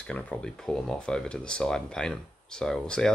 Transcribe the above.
Going to probably pull them off over to the side and paint them. So we'll see how